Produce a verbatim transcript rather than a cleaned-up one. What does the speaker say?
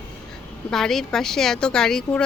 বাড়ির পাশে এত গাড়ি ঘোড়া।